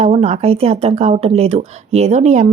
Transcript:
నాకైతే అర్థం కావటం లేదు. ఏదో నీ